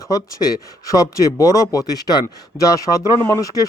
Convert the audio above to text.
হচ্ছে সবচেয়ে বড় প্রতিষ্ঠান, যা সাধারণ মানুষকে।